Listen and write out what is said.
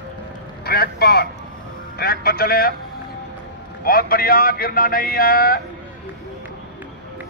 Track पर चले, बहुत बढ़िया, गिरना नहीं है।